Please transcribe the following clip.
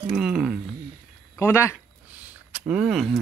¿Cómo está?